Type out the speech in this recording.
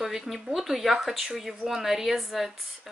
Готовить не буду, я хочу его нарезать.